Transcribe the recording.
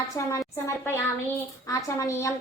ఆచమన సమర్పయామి. ఆచమనీయం.